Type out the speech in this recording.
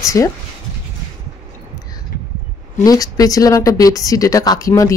Next পেয়েছিলাম একটা bedsheet, এটা কাকিমা।